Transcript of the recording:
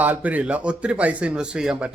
താല്പര്യമില്ല, ഒത്തിരി പൈസ ഇൻവെസ്റ്റ് ചെയ്യാൻ.